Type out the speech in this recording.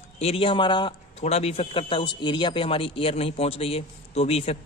Area हमारा थोड़ा भी इफेक्ट करता है, उस एरिया पे हमारी एयर नहीं पहुंच रही है तो भी इफेक्ट।